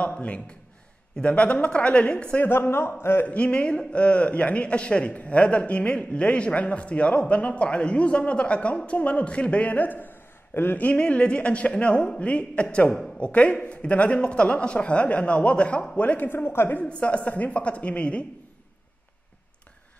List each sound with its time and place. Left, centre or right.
0.0 s a man's voice: left
2.4 s a man's voice: left
3.3 s a man's voice: left
10.8 s a man's voice: left
16.3 s a man's voice: left
17.0 s a man's voice: left